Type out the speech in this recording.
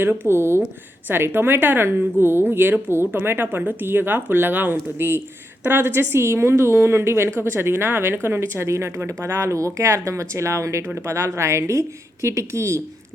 ఎరుపు, sorry, tomato రంగు ఎరుపు, టొమాటో పండు తీయగా పుల్లగా ఉంటుంది. తర్వాత వచ్చేసి ముందు నుండి వెనుకకు చదివిన, వెనుక నుండి చదివినటువంటి పదాలు ఒకే అర్థం వచ్చేలా ఉండేటువంటి పదాలు రాయండి. కిటికీ.